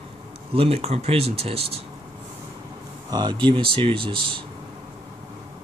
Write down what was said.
Limit comparison test. Given series.